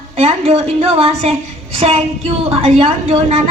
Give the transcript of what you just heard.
Yanjo Indo wa se thank you yanjo nana.